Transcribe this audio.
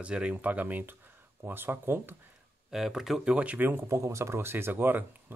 Fazer aí um pagamento com a sua conta, porque eu ativei um cupom que eu vou mostrar para vocês agora.